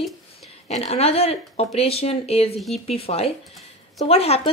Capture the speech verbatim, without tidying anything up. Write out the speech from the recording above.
And another operation is heapify. So what happens?